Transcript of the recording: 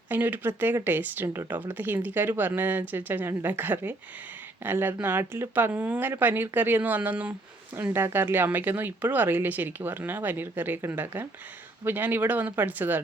അതിനൊരു പ്രത്യേക ടേസ്റ്റ് ഉണ്ട് കേട്ടോ. അവിടുത്തെ ഹിന്ദിക്കാർ പറഞ്ഞതനുസരിച്ചാണ് ഞാൻ ഉണ്ടാക്കാറ്. അല്ലാതെ നാട്ടിലിപ്പം അങ്ങനെ പനീർ കറിയൊന്നും അന്നൊന്നും ഉണ്ടാക്കാറില്ല. അമ്മയ്ക്കൊന്നും ഇപ്പോഴും അറിയില്ല ശരിക്കും പറഞ്ഞാൽ പനീർ കറിയൊക്കെ ഉണ്ടാക്കാൻ. അപ്പോൾ ഞാൻ ഇവിടെ വന്ന് പഠിച്ചതാണ്.